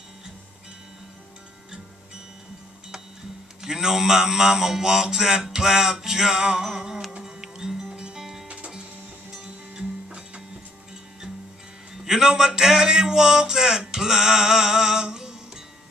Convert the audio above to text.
You know my mama walked that plow, John. You know my daddy walked that plow.